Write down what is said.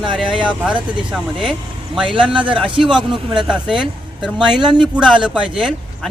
या भारत देशामध्ये महिलांना जर अशी वागणूक मिळत असेल तर महिलांनी पुढं आलं पाहिजे. आणि